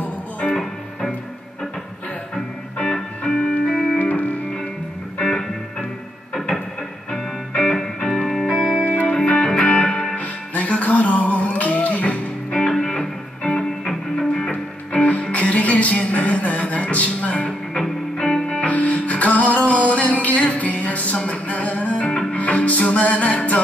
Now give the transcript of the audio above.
내가 걸어온 길이 그리 길지는 않았지만 그 걸어오는 길 위에서 만난 수많았던.